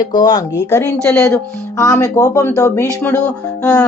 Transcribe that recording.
అంగీకరించలేదు. ఆమె కోపంతో భీష్ముడు